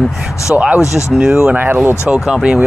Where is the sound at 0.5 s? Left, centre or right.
Centre.